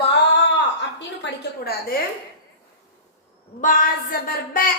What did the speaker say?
பா அப்படின்னு படிக்க கூடாது. பா ஜபர் ப.